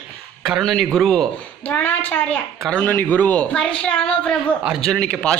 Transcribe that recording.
కర్ణుని గురువు ద్రోణాచార్య. కర్ణుని గురువు పరశురామ ప్రభు. అర్జునునికి.